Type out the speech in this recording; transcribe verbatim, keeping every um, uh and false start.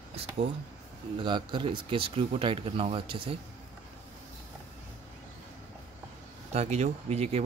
इसको लगाकर इसके स्क्रू को टाइट करना होगा अच्छे से, ताकि जो वीजे केबल।